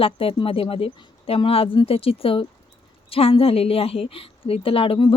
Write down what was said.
लागत आहेत मध्ये मध्ये, त्यामुळं अजून त्याची चव छान झालेली आहे. तर इथं लाडू मी.